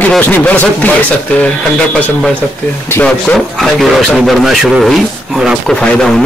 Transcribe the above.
की रोशनी बढ़ सकती है? बढ़ सकते हैं, 100% बढ़ सकती है। तो आपको आपकी रोशनी बढ़ना शुरू हुई और आपको फायदा होना।